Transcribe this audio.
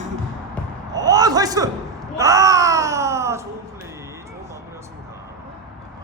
아, 나이스! 아, 좋은 플레이, 좋은 마무리였습니다.